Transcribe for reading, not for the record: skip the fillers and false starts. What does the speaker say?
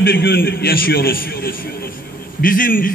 Bir gün yaşıyoruz. Bizim.